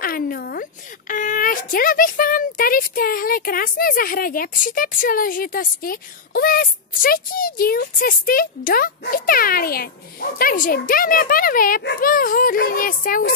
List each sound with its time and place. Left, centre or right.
0.0 s speech: left